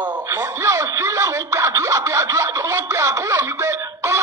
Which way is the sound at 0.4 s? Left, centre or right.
Right.